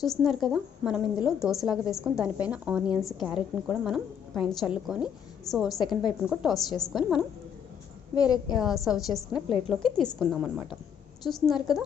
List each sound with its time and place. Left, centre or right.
0.2 s a woman's voice: centre
5.8 s a woman's voice: centre
6.2 s a woman's voice: centre
8.1 s a woman's voice: centre
8.5 s a woman's voice: centre